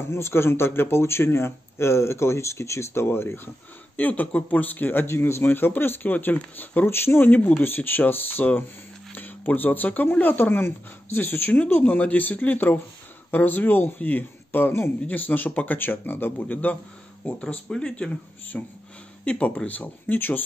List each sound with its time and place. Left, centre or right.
0.0 s speech: left
3.9 s speech: left
5.0 s speech: left
5.4 s speech: left
6.9 s speech: left
17.6 s speech: centre
19.2 s speech: left